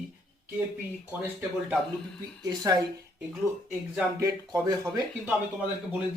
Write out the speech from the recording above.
KP, constable, WBP, SI এগুলো exam date কবে হবে কিন্তু আমি তোমাদেরকে বলে।